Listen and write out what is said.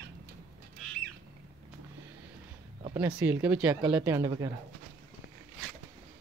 अपने सील के भी चेक कर लेते हैं अंडे वगैरह।